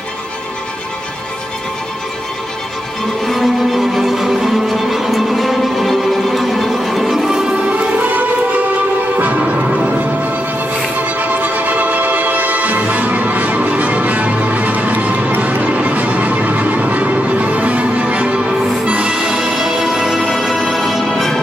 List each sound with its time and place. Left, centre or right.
3.3 s music: centre
7.7 s music: right
11.1 s music: right; by 21.4 s centre